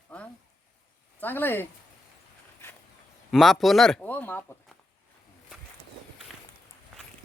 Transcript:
हा? चांगलं आहे. माफ होणार. हो, माफ होत.